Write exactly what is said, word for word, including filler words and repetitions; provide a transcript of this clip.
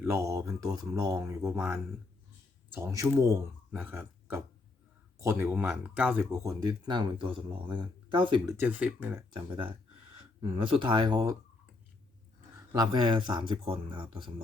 รอเป็นตัวสำรองอยู่ประมาณ สอง ชั่วโมงนะครับ กับ คนอีกประมาณ เก้าสิบ กว่าคนที่นั่งเป็นตัวสำรองด้วยกัน เก้าสิบ หรือ เจ็ดสิบ นี่แหละจำไม่ได้ อืมแล้วสุดท้ายเขา รับแค่ สามสิบ คนนะครับตัวสำรอง